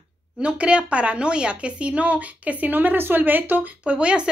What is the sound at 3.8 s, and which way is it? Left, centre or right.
Speech, right.